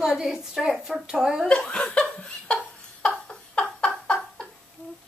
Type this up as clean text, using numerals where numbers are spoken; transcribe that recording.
Bloody Stretford toilet.